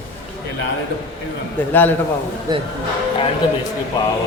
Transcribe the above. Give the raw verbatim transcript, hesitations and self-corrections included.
ലാലേട്ടൻ ദേ, ലാലേട്ടൻ പാവം. ദേ. ലാലേട്ടൻ ബേസിക്കലി പാവം.